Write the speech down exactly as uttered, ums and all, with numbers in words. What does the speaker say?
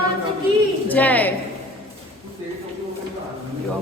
Jai.